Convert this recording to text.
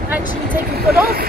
Actually taken full off.